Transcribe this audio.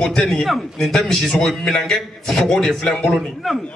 O tɛ nin ye, nin tɛ misi sogo ye, minankɛ sogo de filɛ n bolo nin.